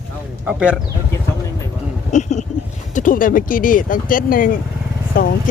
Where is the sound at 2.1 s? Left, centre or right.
Left.